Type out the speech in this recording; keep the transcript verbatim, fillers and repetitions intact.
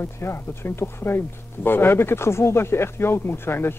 Ja, dat vind ik toch vreemd. Dan heb ik het gevoel dat je echt Jood moet zijn. Dat